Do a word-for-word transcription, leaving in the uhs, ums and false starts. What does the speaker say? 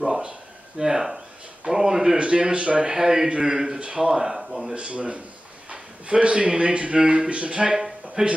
Right, now what I want to do is demonstrate how you do the tie-up on this loom. The first thing you need to do is to take a piece of